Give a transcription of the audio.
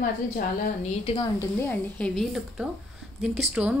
మాత్రం చాలా నీట్గా ఉంటుంది అండ్ హెవీ లుక్తో. దీనికి స్టోన్.